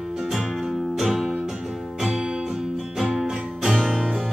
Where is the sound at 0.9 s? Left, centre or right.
Centre.